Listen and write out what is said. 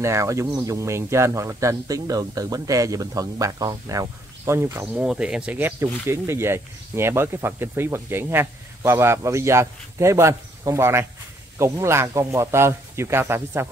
Nào ở vùng miền trên hoặc là trên tuyến đường từ Bến Tre về Bình Thuận, bà con nào có nhu cầu mua thì em sẽ ghép chung chuyến đi về, nhẹ bớt cái phần kinh phí vận chuyển ha. Và bây giờ kế bên con bò này cũng là con bò tơ, chiều cao tại phía sau.